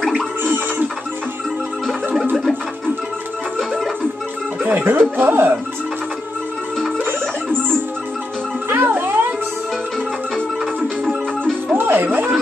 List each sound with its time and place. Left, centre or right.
0.4 s a sound: right
4.6 s speech: right
8.6 s music: right
10.6 s music: centre
11.7 s music: right